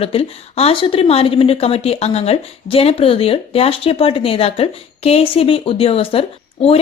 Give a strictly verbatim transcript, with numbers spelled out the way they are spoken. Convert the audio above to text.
ത്തിൽ ആശുപത്രി management committee അംഗങ്ങൾ, ജനപ്രതിനിധികൾ, രാഷ്ട്രീയ പാർട്ടി നേതാക്കൾ, K S E B ഉദ്യോഗസ്ഥർ.